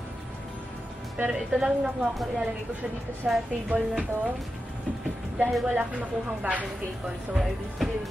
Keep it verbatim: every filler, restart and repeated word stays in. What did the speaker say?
Pero ito lang nakuha ko. Ilalagay ko siya dito sa table na to. Dahil wala akong nakuhang bagong table. So, I will still